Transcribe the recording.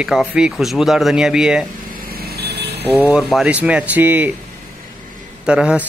काफ़ी खुशबूदार धनिया भी है और बारिश में अच्छी तरह।